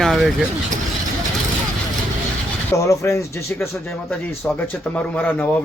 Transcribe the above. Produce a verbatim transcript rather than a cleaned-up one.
આવે છે. તો હલો ફ્રેન્ડ્સ, જય શ્રી કૃષ્ણ, જય માતાજી. સ્વાગત છે તમારું મારા નવા.